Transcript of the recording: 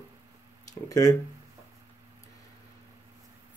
Okay.